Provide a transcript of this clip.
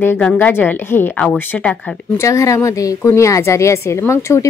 गंगाजल हे अवश्य टाकावे. तुमच्या घरामध्ये कोणी आजारी असेल, मग छोटी